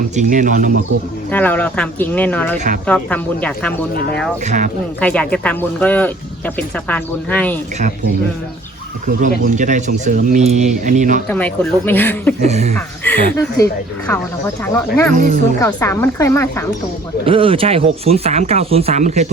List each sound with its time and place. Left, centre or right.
0.2 s speech: right
1.3 s speech: centre
4.4 s speech: right
4.9 s speech: centre
9.6 s speech: right
11.3 s speech: centre
12.4 s speech: right
12.7 s speech: centre
15.1 s speech: right
15.6 s speech: centre
17.2 s speech: right